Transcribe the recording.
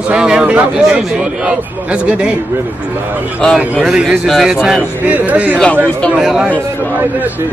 Saying every day, good day, man. That's a good day. Really, this is every time. It's be a good day. Live life.